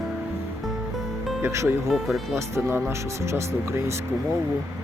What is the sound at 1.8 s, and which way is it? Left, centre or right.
Speech, centre.